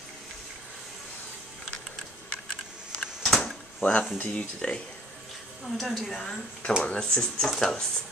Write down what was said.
What happened to you today? Oh, don't do that. Come on, let's just tell us.